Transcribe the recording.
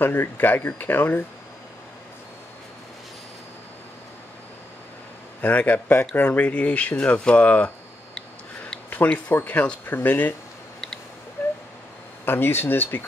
Geiger counter. And I got background radiation of 24 counts per minute. I'm using this because